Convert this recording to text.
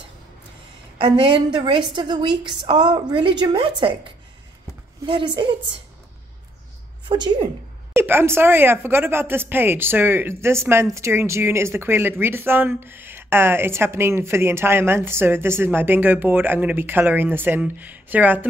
And then the rest of the weeks are really dramatic. And that is it for June. I'm sorry, I forgot about this page. So this month during June is the QueerLit Readathon. It's happening for the entire month. So this is my bingo board. I'm going to be coloring this in throughout the